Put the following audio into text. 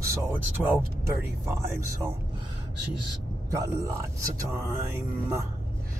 So it's 12:35, so she's got lots of time.